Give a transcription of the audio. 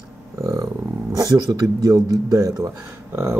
Все, что ты делал до этого.